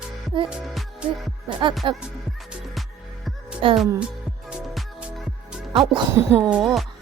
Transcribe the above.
เฮ้ยเฮ้ยเออเออ เอิ่ม เอาโอ้โห